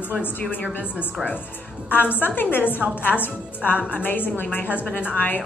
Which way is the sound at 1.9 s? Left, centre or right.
Left.